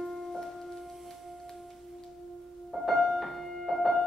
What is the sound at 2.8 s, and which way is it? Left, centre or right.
Music, centre.